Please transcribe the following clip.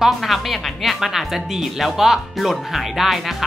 ล้องนะครับไม่อย่างนั้นเนี่ยมันอาจจะดีดแล้วก็หล่นหายได้นะคะ